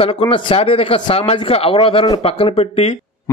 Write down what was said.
తనకున్న శారీరక సామాజిక అవరోధాలను పక్కన పెట్టి.